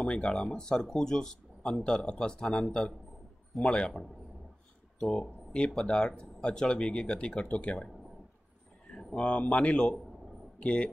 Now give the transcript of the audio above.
સમયગાળામાં સરખું જો અંતર અથવા સ્થાનાંતર મળે આપણને, તો એ પદાર્થ અચળ વેગે ગતિ કરતો કહેવાય. માની લો કે